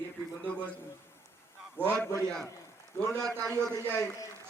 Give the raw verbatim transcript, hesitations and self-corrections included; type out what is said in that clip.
બંદોબસ્ત. બહોત બઢિયા, જોરદાર તાળીઓ થઈ જાય.